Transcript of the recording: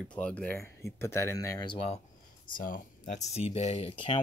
Plug there. You put that in there as well. So that's his eBay account.